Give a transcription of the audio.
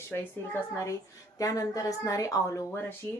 पेशवाई सिल्क असणारे. त्यानंतर असणारे ऑल ओव्हर अशी.